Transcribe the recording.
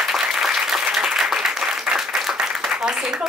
ขอเสียงปรบ